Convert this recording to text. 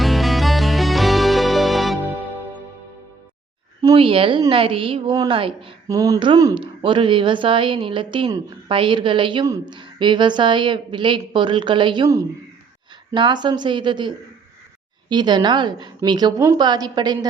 முயல், நரி, ஓநாய் மூன்றும் ஒரு விவசாய நிலத்தின் பயிர்களையும் விவசாய விளை பொருட்களையும் நாசம் செய்தது. இதனால் மிகவும் பாதிப்படைந்த.